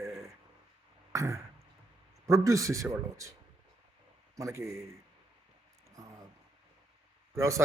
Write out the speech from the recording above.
Produce చేసేవాళ్ళు అవ్వచ్చు. మనకి వ్యవసాయ.